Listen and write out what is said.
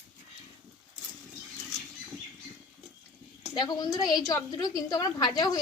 দেখো বন্ধুরা, এই চপ দুটো কিন্তু আমার ভাজা হয়ে